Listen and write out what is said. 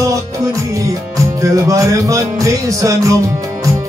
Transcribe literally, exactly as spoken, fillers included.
کنی دلبر من می‌زنم.